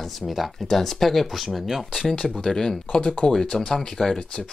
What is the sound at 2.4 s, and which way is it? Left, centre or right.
Speech, centre.